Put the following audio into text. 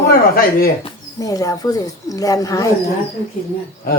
ไม่มาใครดี นี่แหละผู้สิแลนหาให้กิน กินเนี่ย เออ